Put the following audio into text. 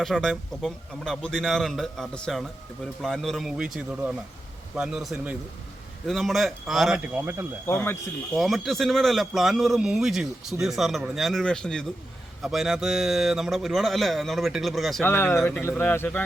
Time ഒപ്പം നമ്മുടെ അബു ദിനാറുണ്ട്, ആർട്ടിസ്റ്റാണ്. ഇപ്പോൾ ഒരു പ്ലാൻ മൂവി ചെയ്തോടാണ്, പ്ലാൻ സിനിമ ചെയ്തു. ഇത് നമ്മുടെ കോമറ്റ് സിനിമയുടെ അല്ല, പ്ലാൻ മൂവി ചെയ്തു, സുധീർ സാറിന്റെ പടം. ഞാനൊരു വേഷം ചെയ്തു. അപ്പോൾ അതിനകത്ത് നമ്മുടെ ഒരുപാട് അല്ല, നമ്മുടെ വെട്ടിക്കൽ പ്രകാശ്. വെട്ടിക്കൽ പ്രകാശ്.